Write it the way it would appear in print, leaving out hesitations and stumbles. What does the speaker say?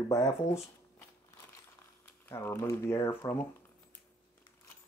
Baffles, kind of remove the air from them.